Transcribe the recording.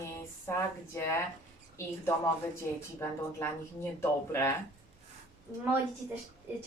Miejsca, gdzie ich domowe dzieci będą dla nich niedobre. Małe dzieci też.